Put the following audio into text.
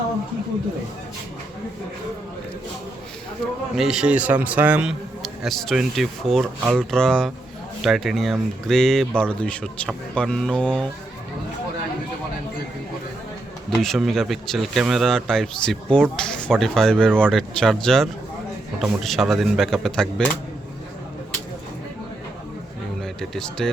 এই সেই Samsung S24 Ultra titanium grey, 12/256, 200 megapixel camera, type C port, 45-এর ওয়াটের charger, মোটামুটি সারাদিন ব্যাকআপে থাকবে। United State.